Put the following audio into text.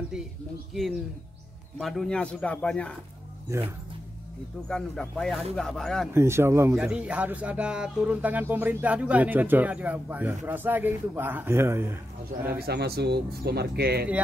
Nanti mungkin madunya sudah banyak. Ya. Itu kan udah payah juga Pak kan. Insya Allah. Jadi harus ada turun tangan pemerintah juga ya, ini nantinya juga Pak. Ya. Kurasa kayak gitu Pak. Ya, ya. Harus ada bisa masuk supermarket. Ya.